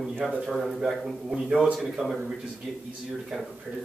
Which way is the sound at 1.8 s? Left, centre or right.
Centre.